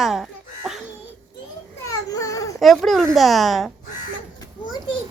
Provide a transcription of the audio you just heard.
எப்படி விழுந்த?